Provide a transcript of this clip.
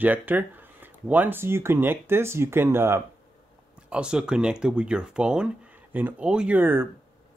Projector. Once you connect this, you can also connect it with your phone, and all your